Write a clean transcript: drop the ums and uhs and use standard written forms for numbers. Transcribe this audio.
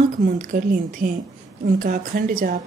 आंख मूंद कर लीन थे। उनका अखंड जाप।